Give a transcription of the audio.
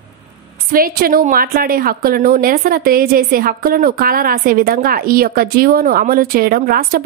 స్వేచ్ఛను, మాట్లాడే హక్కులను, నిరసన తెలియజేసే హక్కులను కాలరాసే విధంగా ఈ యొక్క జీవోను అమలు చేయడం రాష్ట్ర